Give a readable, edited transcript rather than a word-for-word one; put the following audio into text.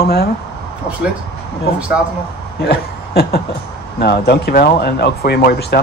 Hebben? Absoluut. Mijn koffie staat er nog. Ja. Nou, dankjewel en ook voor je mooie bestelling.